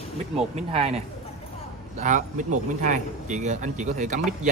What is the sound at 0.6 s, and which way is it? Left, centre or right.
A man's voice, centre.